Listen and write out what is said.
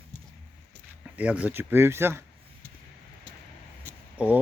Як зачепився.